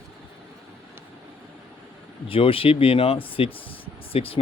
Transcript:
Joshi Beena 6 6.